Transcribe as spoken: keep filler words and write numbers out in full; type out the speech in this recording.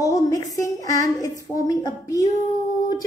All mixing and it's forming a beautiful.